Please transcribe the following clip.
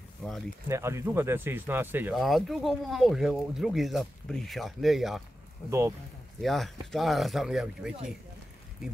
Mladi. Ne, ali druga deca iz naselja. A drugo može, drugi da priča, ne ja. Dobro. Ja stara sam, ja već veći.